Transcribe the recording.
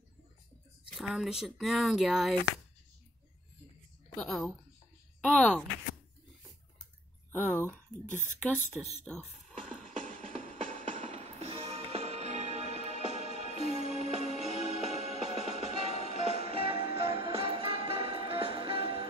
It's time to shut down, guys. Uh-oh. Oh. Oh, discuss this stuff.